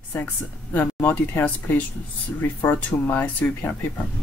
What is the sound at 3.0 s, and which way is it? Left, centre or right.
Speech, left.